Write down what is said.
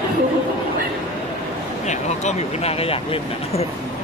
เนี่ยพอกล้องอยู่ข้างหน้าก็อยากเล่นนะ